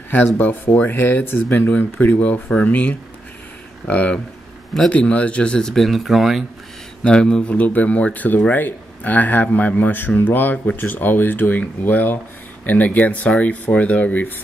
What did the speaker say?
Has about 4 heads. It's been doing pretty well for me. Nothing much, just it's been growing. Now we move a little bit more to the right. I have my mushroom rock, which is always doing well. And again, sorry for the